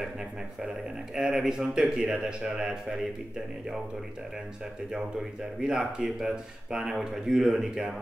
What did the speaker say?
Megfeleljenek. Erre viszont tökéletesen lehet felépíteni egy autoriter rendszert, egy autoriter világképet, pláne hogyha gyűlölni kell.